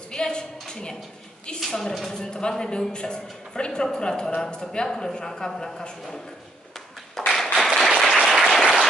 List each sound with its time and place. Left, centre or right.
0.1 s a sound: centre
1.6 s a woman's voice: centre
7.2 s tap: centre
7.5 s applause: centre